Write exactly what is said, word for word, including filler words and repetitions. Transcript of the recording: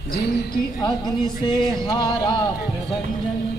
जिनकी अग्नि से हारा प्रभंजन।